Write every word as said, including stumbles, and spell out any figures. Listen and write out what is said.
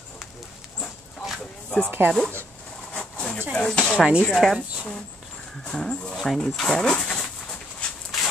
Is this cabbage? Chinese cabbage. Uh-huh. Chinese cabbage.